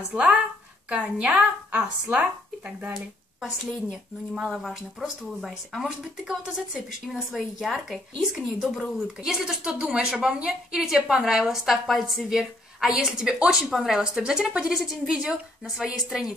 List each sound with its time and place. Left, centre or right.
0.1 s a woman's voice: centre
4.4 s a woman's voice: centre